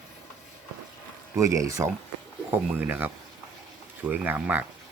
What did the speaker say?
ตัวใหญ่สองข้อมือนะครับ สวยงามมาก